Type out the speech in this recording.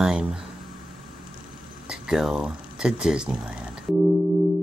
Time to go to Disneyland.